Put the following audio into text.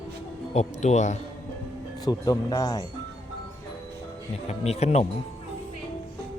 อบตัว สูดดมได้ นะครับมีขนม